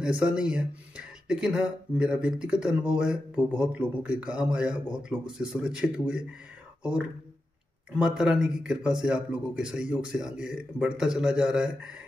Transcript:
ऐसा नहीं है। लेकिन हाँ, मेरा व्यक्तिगत अनुभव है, वो बहुत लोगों के काम आया, बहुत लोग उससे सुरक्षित हुए और माता रानी की कृपा से, आप लोगों के सहयोग से आगे बढ़ता चला जा रहा है।